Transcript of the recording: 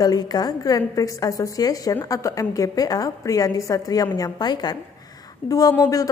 Mandalika Grand Prix Association atau MGPA, Priandi Satria menyampaikan, dua mobil